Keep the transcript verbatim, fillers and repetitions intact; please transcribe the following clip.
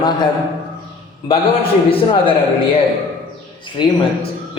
நமக. பகவான் ஸ்ரீ விஸ்வநாதர் அருளிய ஸ்ரீமத்.